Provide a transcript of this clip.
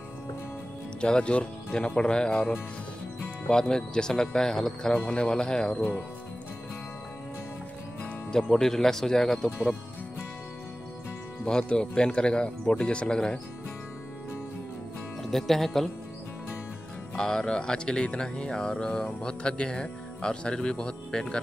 ज़्यादा जोर देना पड़ रहा है और बाद में जैसा लगता है हालत ख़राब होने वाला है। और जब बॉडी रिलैक्स हो जाएगा तो पूरा बहुत पेन करेगा बॉडी जैसा लग रहा है। और देखते हैं कल। और आज के लिए इतना ही। और बहुत थक गए हैं और शरीर भी बहुत पेन कर।